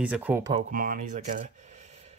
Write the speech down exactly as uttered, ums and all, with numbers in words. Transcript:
He's a cool Pokemon. He's like a